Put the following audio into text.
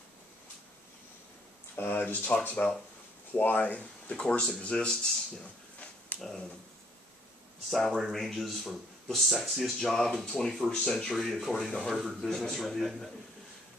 It just talks about why the course exists, salary ranges for the sexiest job in the 21st century, according to Harvard Business Review.